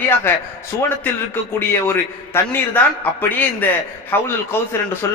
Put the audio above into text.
சரியாக சுவனத்தில் இருக்கக்கூடிய ஒரு தண்ணீர் தான் அப்படியே இந்த ஹவுலுல் கௌசர் என்று சொல்ல.